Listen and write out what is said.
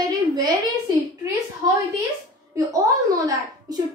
Very, very see trees, how it is? We all know that. We should.